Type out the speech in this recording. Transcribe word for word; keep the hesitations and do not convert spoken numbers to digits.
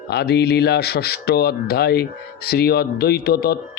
আদিলীলা ষষ্ঠ অধ্যায় শ্রী অদ্বৈত তত্ত্ব।